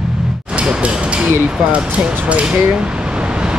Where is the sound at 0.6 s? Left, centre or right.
Right.